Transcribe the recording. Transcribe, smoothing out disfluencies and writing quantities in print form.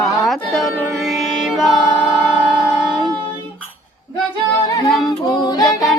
காத்தருள்வாய். கஜானனம். பூதகண.